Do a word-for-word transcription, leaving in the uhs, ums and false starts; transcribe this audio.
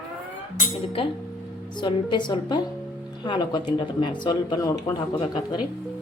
ಇದಕ್ಕೆ ಸ್ವಲ್ಪ ಸ್ವಲ್ಪ ಹಾಲು ಹಾಕೋತೀನಿ ರೀ. ಅದ್ರ ಮ್ಯಾಲೆ ಸ್ವಲ್ಪ ನೋಡ್ಕೊಂಡು ಹಾಕೋಬೇಕಾಗ್ತದೆ ರೀ.